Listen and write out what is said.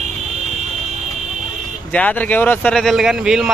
జాతరకి ఎవరు వస్తారో తెలియదు కానీ వీళ్ళు.